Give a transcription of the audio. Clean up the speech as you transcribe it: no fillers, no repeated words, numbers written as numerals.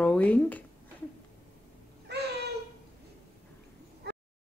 Drawing.